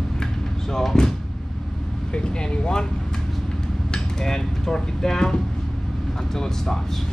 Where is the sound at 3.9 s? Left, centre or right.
Centre.